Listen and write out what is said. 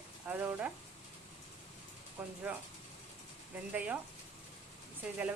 அதோட கொஞ்சம் வெந்தயம், சிறிதளவு.